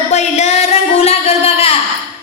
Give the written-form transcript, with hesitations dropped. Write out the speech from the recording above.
पहिलं रंगू लागल बघा.